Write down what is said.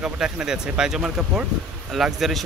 কাপড়টা এখানে দেওয়া আছে পায়জামার কাপড়, লাক্সারি।